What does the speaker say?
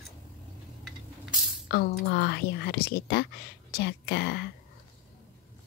Allah yang harus kita jaga.